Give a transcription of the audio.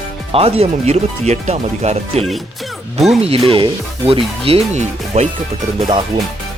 ஆதியாகமம் 28ஆம் அதிகாரத்தில் பூமியிலே ஒரு ஏணி வைக்கப்பட்டிருந்ததாகவும்,